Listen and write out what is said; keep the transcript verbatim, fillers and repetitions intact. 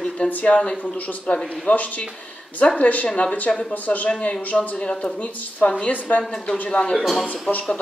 Penitencjalnej Funduszu Sprawiedliwości w zakresie nabycia wyposażenia i urządzeń ratownictwa niezbędnych do udzielania pomocy poszkodowanym.